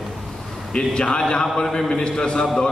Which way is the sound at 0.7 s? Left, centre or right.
Left.